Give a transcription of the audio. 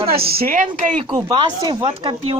Шинка і кубаси, водка, пиво.